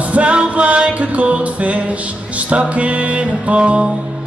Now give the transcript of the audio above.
Felt like a goldfish stuck in a bowl.